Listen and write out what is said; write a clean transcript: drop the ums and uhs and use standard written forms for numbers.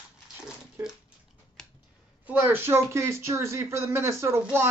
Kit. Flair Showcase jersey for the Minnesota Wild.